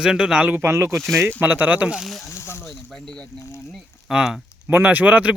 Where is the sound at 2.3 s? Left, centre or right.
Left.